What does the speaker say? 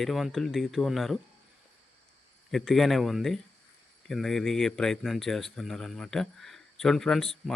ధైర్యవంతులు దిగుతూ ఉన్నారు. ఎత్తుగానే ఉంది, కిందకి దిగే ప్రయత్నం చేస్తున్నారు అనమాట. చూడండి ఫ్రెండ్స్.